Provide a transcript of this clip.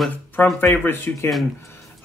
From favorites, you can